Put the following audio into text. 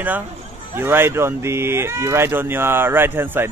You ride on your right hand side.